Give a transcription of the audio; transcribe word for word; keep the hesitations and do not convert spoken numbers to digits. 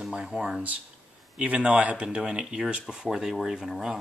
In my horns, even though I had been doing it years before they were even around.